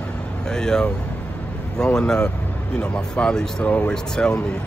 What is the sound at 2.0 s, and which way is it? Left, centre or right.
Speech, centre.